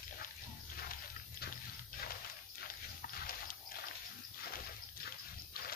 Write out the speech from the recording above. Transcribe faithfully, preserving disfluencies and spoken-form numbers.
(no speech)